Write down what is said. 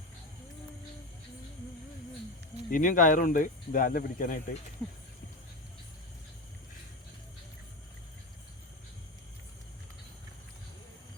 ഇനിയും കയറുണ്ട് ബ്രാലിനെ പിടിക്കാനായിട്ട്.